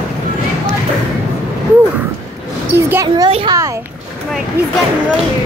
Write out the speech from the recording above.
Whew. He's getting really high. Right, he's getting really.